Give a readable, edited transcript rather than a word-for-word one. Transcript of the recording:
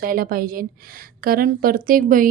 असायला पाहिजे, कारण प्रत्येक बहीण.